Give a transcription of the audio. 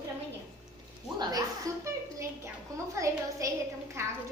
Pra amanhã. Foi super legal. Como eu falei pra vocês, ia ter um carro de